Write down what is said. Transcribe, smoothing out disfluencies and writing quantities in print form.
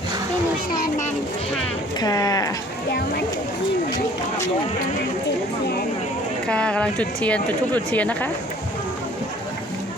ชื่อนิชานันค่ะ ค่ะ เดี๋ยวมาดูที่หนู กำลังจุดเทียน ค่ะกำลังจุดเทียนจุดธูปจุดเทียนนะคะ